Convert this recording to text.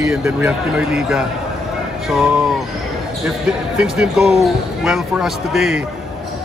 And then we have Pinoyliga. So if things didn't go well for us today,